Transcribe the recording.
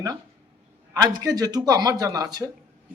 না, আজকে যেটুকু আমার জানা আছে।